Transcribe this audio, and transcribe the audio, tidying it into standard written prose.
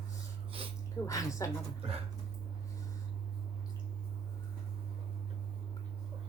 คือว่าซั่นเนาะ